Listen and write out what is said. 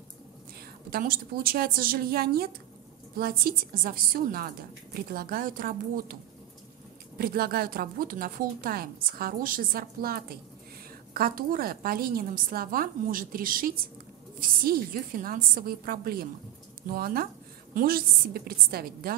Потому что, получается, жилья нет, платить за все надо. Предлагают работу. Предлагают работу на full time с хорошей зарплатой, которая, по Лениным словам, может решить все ее финансовые проблемы. Но она может себе представить даже.